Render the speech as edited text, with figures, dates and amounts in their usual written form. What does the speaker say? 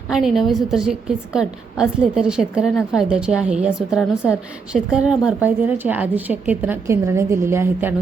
आणि नवे सूत्र किचकट असले तरी शेतकऱ्यांना फायद्याचे आहे. या सूत्रानुसार शेतकऱ्यांना भरपाई देण्याचे आदेश केंद्राने दिलेले आहेत. त्यानुसार.